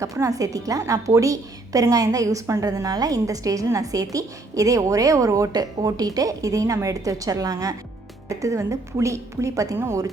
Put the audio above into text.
அப்புறம் நான் சேர்த்திக்கலாம். நான் பொடி பெருங்காயம் தான் யூஸ் பண்ணுறதுனால இந்த ஸ்டேஜில் நான் சேர்த்தி இதை ஒரே ஒரு ஓட்டு ஓட்டிட்டு இதையும் நம்ம எடுத்து வச்சிடலாங்க. அடுத்தது வந்து புளி பார்த்திங்கன்னா ஒரு